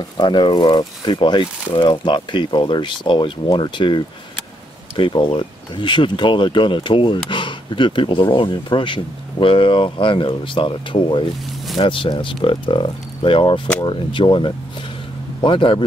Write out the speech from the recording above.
I know people hate, well, not people, there's always one or two people that, you shouldn't call that gun a toy. You give people the wrong impression. Well, I know it's not a toy in that sense, but they are for enjoyment. Why did I really